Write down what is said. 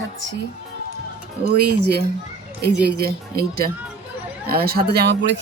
খাচ্ছি। ওই যে, এই যে, এই যে, এইটা সাদা জামা পরে।